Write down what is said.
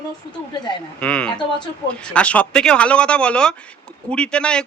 সুতো উঠে যায় না, এত বছর করছে। আর সব থেকে ভালো কথা বলো, 20-তে না।